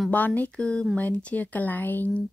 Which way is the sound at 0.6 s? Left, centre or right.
Centre.